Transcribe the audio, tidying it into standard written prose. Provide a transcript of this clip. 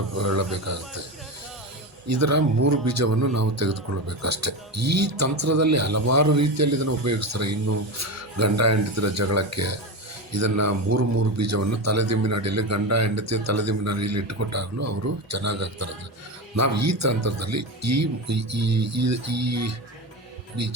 ಕೊಳ್ಳಬೇಕಾಗುತ್ತೆ. ಇದರ ಮೂರು ಬೀಜವನ್ನು ನಾವು ತೆಗೆದುಕೊಳ್ಳಬೇಕಷ್ಟೆ. ಈ ತಂತ್ರದಲ್ಲಿ ಹಲವಾರು ರೀತಿಯಲ್ಲಿ ಇದನ್ನು ಉಪಯೋಗಿಸ್ತಾರೆ. ಇನ್ನು ಗಂಡ ಹೆಂಡತಿರ ಜಗಳಕ್ಕೆ ಇದನ್ನು ಮೂರು ಮೂರು ಬೀಜವನ್ನು ತಲೆದಿಂಬಿನ ಅಡಿಯಲ್ಲಿ, ಗಂಡ ಹೆಂಡತಿಯ ತಲೆದಿಂಬಿನ ಅಡಿಯಲ್ಲಿ ಇಟ್ಟುಕೊಟ್ಟಾಗಲೂ ಅವರು ಚೆನ್ನಾಗಾಗ್ತಾರೆ. ಅಂದರೆ ನಾವು ಈ ತಂತ್ರದಲ್ಲಿ ಈ ಈ ಈ ಈ.